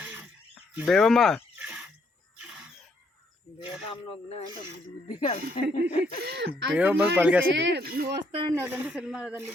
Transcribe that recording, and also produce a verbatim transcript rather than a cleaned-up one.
బేవమ్మ. బేవమ్మ పలికేస్తుంది. నువ్వు వస్తాను సినిమా.